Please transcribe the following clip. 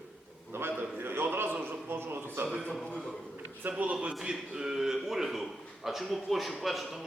Давайте, я одразу вже можу сказати. Це було б звіт уряду. А чому площу першу? Тому